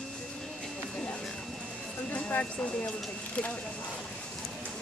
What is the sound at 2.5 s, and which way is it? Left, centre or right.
Speech, centre.